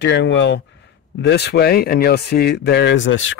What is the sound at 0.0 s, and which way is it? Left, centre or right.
Speech, left.